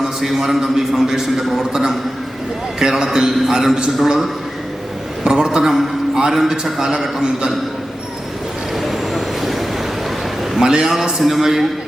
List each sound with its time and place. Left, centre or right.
0.0 s a man's voice: centre
5.2 s a sound: centre
6.4 s a man's voice: centre
8.7 s vehicle: centre
10.6 s a man's voice: centre